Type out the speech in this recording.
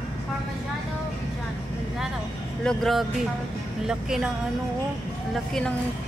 Parmigiano Reggiano. Reggiano. Lo, grabe. Ang laki ng ano, oh. Ang laki ng